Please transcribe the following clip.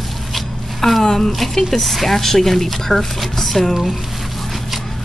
I think this is actually going to be perfect, so.